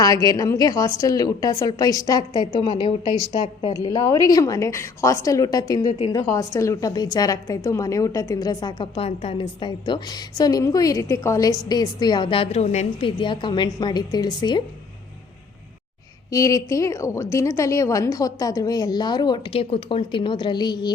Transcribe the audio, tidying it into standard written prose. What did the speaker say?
ಹಾಗೆ ನಮಗೆ ಹಾಸ್ಟೆಲ್ ಊಟ ಸ್ವಲ್ಪ ಇಷ್ಟ ಆಗ್ತಾಯಿತ್ತು, ಮನೆ ಊಟ ಇಷ್ಟ ಆಗ್ತಾ ಇರಲಿಲ್ಲ. ಅವರಿಗೆ ಮನೆ ಹಾಸ್ಟೆಲ್ ಊಟ ತಿಂದು ತಿಂದು ಹಾಸ್ಟೆಲ್ ಊಟ ಬೇಜಾರಾಗ್ತಾಯಿತ್ತು, ಮನೆ ಊಟ ತಿಂದರೆ ಸಾಕಪ್ಪ ಅಂತ ಅನ್ನಿಸ್ತಾಯಿತ್ತು. ಸೊ ನಿಮಗೂ ಈ ರೀತಿ ಕಾಲೇಜ್ ಡೇಸ್ದು ಯಾವುದಾದ್ರೂ ನೆನಪಿದೆಯಾ? ಕಮೆಂಟ್ ಮಾಡಿ ತಿಳಿಸಿ. ಈ ರೀತಿ ದಿನದಲ್ಲಿ ಒಂದು ಹೊತ್ತಾದ್ರೂ ಎಲ್ಲರೂ ಒಟ್ಟಿಗೆ ಕೂತ್ಕೊಂಡು ತಿನ್ನೋದ್ರಲ್ಲಿ.